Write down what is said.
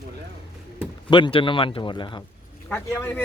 เบิ้ลจนน้ำมันจะหมดแล้วครับ คาเกียร์ไหมพี่